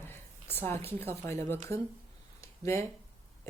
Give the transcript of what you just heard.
Sakin kafayla bakın ve